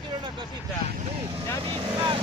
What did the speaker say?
Una cosita. David.